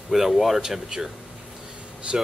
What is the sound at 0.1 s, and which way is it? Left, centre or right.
Speech, centre.